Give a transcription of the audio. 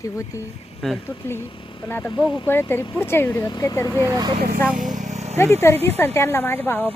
ती होती पण तुटली. पण आता बघू कधीतरी पुढच्या व्हिडिओत काहीतरी वेगळं काहीतरी सांगू, कधीतरी दिसल त्यांना माझ्या भावा.